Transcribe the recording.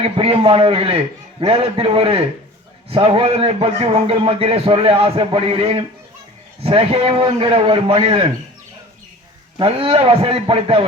பிரியமானவர்களே, வேதத்தில் ஒரு சகோதரனை பற்றி உங்கள் மத்தியிலே சொல்ல ஆசைப்படுகிறேன். சகேயுங்கிற ஒரு மனிதன் நல்ல வசதி படைத்தவர்.